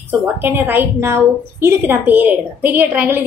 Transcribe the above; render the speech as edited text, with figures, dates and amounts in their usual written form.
So what can I write now? இதுக்கு நான் பேர் எழுதுறேன். பெரிய ட்ரையாங்கிள்.